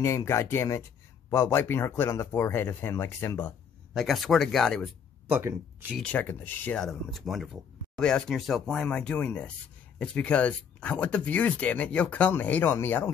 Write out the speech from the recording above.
Name, goddammit, while wiping her clit on the forehead of him like Simba. Like, I swear to God, it was fucking G-checking the shit out of him. It's wonderful. Probably asking yourself, why am I doing this? It's because I want the views, damn it. Yo, come hate on me. I don't